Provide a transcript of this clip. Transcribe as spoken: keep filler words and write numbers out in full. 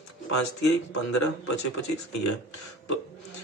पाँच तिहाई पंद्रह, पचे पच्चीस, ये तो।